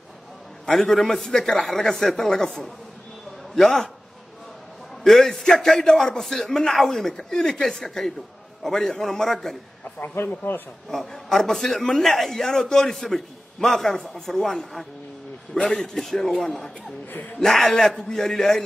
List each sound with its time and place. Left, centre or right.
0.7 s a man's voice: centre
5.0 s a man's voice: centre
9.9 s speech: left
10.9 s a man's voice: centre
17.1 s speech: left
17.4 s a man's voice: centre